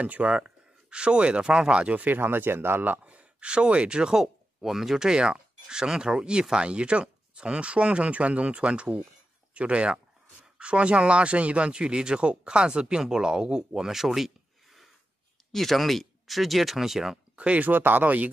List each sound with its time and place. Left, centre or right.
0.0 s speech: right
2.0 s speech: right
3.0 s speech: right; by 17.2 s centre
17.4 s speech: right
17.6 s speech: right